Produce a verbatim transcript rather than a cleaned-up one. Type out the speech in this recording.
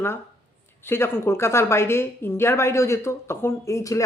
না। সে যখন কলকাতার বাইরে, ইন্ডিয়ার বাইরেও যেত, তখন এই ছেলে।